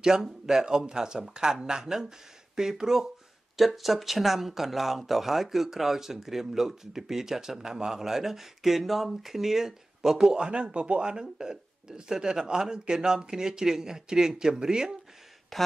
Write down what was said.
ចឹងដែលអ៊ំថាសំខាន់ណាស់ហ្នឹង ពីព្រោះ70ឆ្នាំកន្លងទៅហើយ គឺក្រោយសង្គ្រាមលោកទី2 70ឆ្នាំមកកន្លងហ្នឹង គេនាំគ្នាពពួកអស់ហ្នឹង ស្ទើរតែទាំងអស់ហ្នឹង គេនាំគ្នាច្រៀងចម្រៀង។